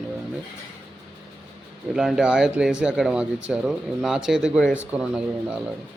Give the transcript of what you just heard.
చూడండి, ఇలాంటి ఆయతలు వేసి అక్కడ మాకు ఇచ్చారు. నా చేతికి కూడా వేసుకొని ఉన్నా చూడండి ఆల్రెడీ.